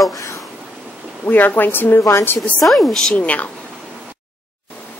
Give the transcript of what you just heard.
We are going to move on to the sewing machine now.